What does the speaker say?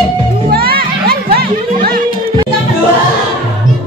Dua.